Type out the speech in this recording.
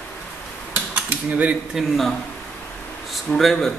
Using a very thin screwdriver.